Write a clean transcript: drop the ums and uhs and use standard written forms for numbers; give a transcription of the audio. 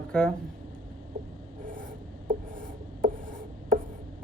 Marka.